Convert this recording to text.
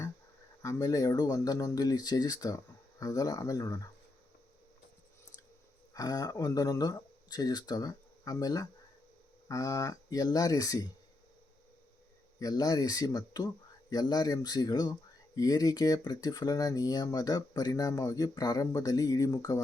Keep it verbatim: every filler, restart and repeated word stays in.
ಆಮೇಲೆ ಎರಡು ಒಂದನ್ನೊಂದು ಇಲ್ಲಿ ಛೇದಿಸ್ತವೆ, ಹೌದಲ್ಲ? ಆಮೇಲೆ ನೋಡೋಣ. ಒಂದನ್ನೊಂದು ಛೇದಿಸ್ತವೆ. ಆಮೇಲೆ L R A C L R A C ಮತ್ತು L R M ಸಿಗಳು ಏರಿಕೆಯ ಪ್ರತಿಫಲನ ನಿಯಮದ ಪರಿಣಾಮವಾಗಿ ಪ್ರಾರಂಭದಲ್ಲಿ ಇಳಿಮುಖ.